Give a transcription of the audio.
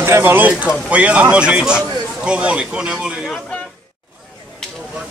Treba luk, po jedan može ići. Ko voli, ko ne voli još bolje.